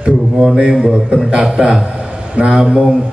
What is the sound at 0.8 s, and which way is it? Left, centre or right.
Speech, centre.